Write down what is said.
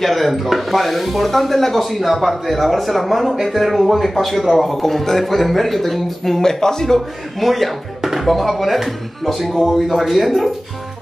Dentro. Vale, lo importante en la cocina, aparte de lavarse las manos, es tener un buen espacio de trabajo. Como ustedes pueden ver, yo tengo un espacio muy amplio. Vamos a poner los 5 huevitos aquí dentro.